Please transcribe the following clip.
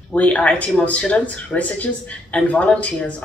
We are a team of students, researchers, and volunteers.